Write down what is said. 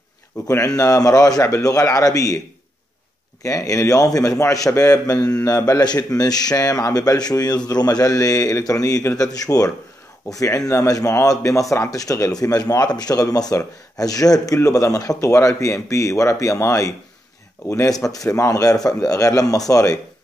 ويكون عندنا مراجع باللغة العربية. Okay، يعني اليوم في مجموعة شباب من بلشت من الشام عم ببلشوا يصدروا مجلة إلكترونية كل 3 شهور، وفي عندنا مجموعات بمصر عم تشتغل، وفي مجموعات عم تشتغل بمصر. هالجهد كله بدل ما نحطه ورا ال PMP، ورا PMI، وناس ما تفرق معهم غير لم مصاري.